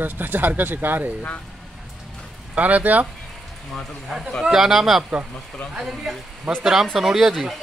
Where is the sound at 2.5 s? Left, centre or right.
Right.